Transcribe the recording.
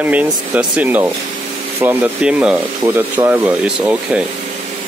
That means the signal from the dimmer to the driver is okay.